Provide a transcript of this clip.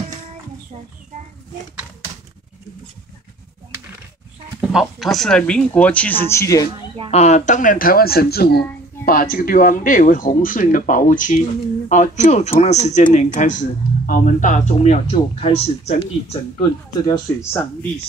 好，它是在民国77年啊，当年台湾省政府把这个地方列为红树林的保护区啊，就从那时间点开始啊，我们大众庙就开始整理整顿这条水上历史。